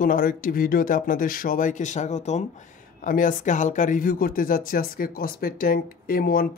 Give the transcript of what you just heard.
আরও একটি ভিডিওতে আপনাদের সবাইকে স্বাগতম। আমি আজকে হালকা রিভিউ করতে যাচ্ছি আজকে কসপেট ট্যাঙ্ক M1।